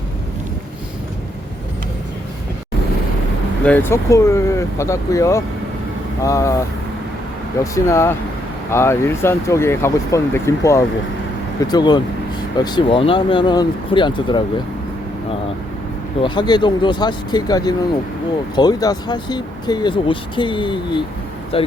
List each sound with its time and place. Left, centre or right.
3.6 s speech: centre
7.6 s speech: centre
16.2 s speech: centre